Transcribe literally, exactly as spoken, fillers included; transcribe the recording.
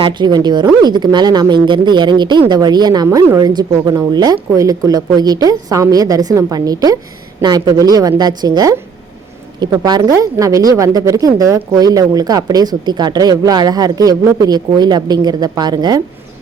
Battery வண்டி வரும். இதுக்கு மேலே நாம் இங்கேருந்து இறங்கிட்டு இந்த வழியை நாம் நுழைஞ்சு போகணும். உள்ள கோயிலுக்குள்ளே போய்கிட்டு சாமியை தரிசனம் பண்ணிவிட்டு நான் இப்போ வெளியே வந்தாச்சுங்க. இப்போ பாருங்கள், நான் வெளியே வந்த பிறகு இந்த கோயிலை உங்களுக்கு அப்படியே சுற்றி காட்டுறேன். எவ்வளோ அழகாக இருக்குது, எவ்வளோ பெரிய கோயில் அப்படிங்கிறத பாருங்கள்.